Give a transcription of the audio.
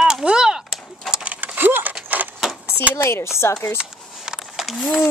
See you later, suckers.